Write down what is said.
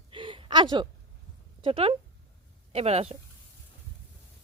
আসো ছোটন, এবার আসো।